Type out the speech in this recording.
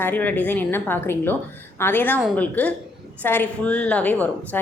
சாரியோட டிசைன் என்ன பார்க்குறீங்களோ அதே தான் உங்களுக்கு சாரீ ஃபுல்லாகவே வரும்.